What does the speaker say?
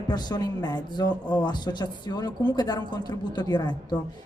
Persone in mezzo o associazioni o comunque dare un contributo diretto.